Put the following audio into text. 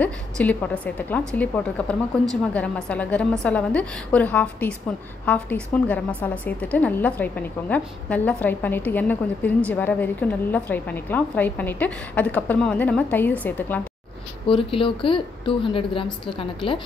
Chilli powder சேர்த்துக்கலாம். Chilli பவுடருக்கு அப்புறமா கொஞ்சமாக கரம் மசாலா. கரம் மசாலா வந்து ஒரு half teaspoon garam masala சேர்த்துட்டு நல்லா ஃப்ரை பண்ணிக்கோங்க. நல்லா ஃப்ரை பண்ணிவிட்டு எண்ணெய் கொஞ்சம் பிரிஞ்சு வர வரைக்கும் நல்லா ஃப்ரை பண்ணிக்கலாம். ஃப்ரை பண்ணிவிட்டு அதுக்கப்புறமா வந்து நம்ம தயிர் சேர்த்துக்கலாம். ஒரு கிலோவுக்கு 200 கிராம்ஸ் கணக்கில்.